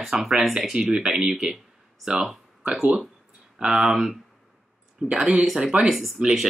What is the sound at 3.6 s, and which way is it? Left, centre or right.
Speech, centre.